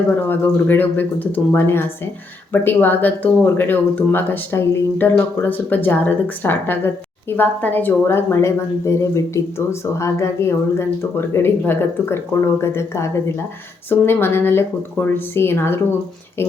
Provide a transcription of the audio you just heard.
ಬರುವಾಗ ಹೊರಗಡೆ ಹೋಗಬೇಕು ಅಂತ ತುಂಬಾ ಆಸೆ. ಬಟ್ ಇವಾಗಂತೂ ಹೊರಗಡೆ ಹೋಗೋದು ತುಂಬ ಕಷ್ಟ. ಇಲ್ಲಿ ಇಂಟರ್ಲಾಕ್ ಕೂಡ ಸ್ವಲ್ಪ ಜಾರೋದಕ್ಕೆ ಸ್ಟಾರ್ಟ್ ಆಗುತ್ತೆ. ಇವಾಗ ತಾನೇ ಜೋರಾಗಿ ಮಳೆ ಬಂದು ಬೇರೆ ಬಿಟ್ಟಿತ್ತು. ಸೊ ಹಾಗಾಗಿ ಅವಳಿಗಂತೂ ಹೊರಗಡೆ ಇವಾಗಂತೂ ಕರ್ಕೊಂಡು ಹೋಗೋದಕ್ಕಾಗೋದಿಲ್ಲ. ಸುಮ್ಮನೆ ಮನೆಯಲ್ಲೇ ಕೂತ್ಕೊಳ್ಸಿ ಏನಾದರೂ.